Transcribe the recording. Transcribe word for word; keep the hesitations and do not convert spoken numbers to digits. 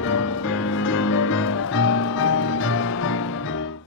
(no speech)